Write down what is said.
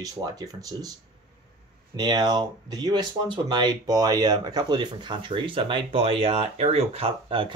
Slight differences. Now, the US ones were made by a couple of different countries. They're made by Aerial